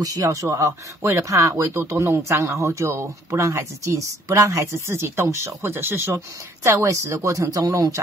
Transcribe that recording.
不需要说哦，为了怕围兜兜弄脏，然后就不让孩子进食，不让孩子自己动手，或者是说在喂食的过程中弄脏。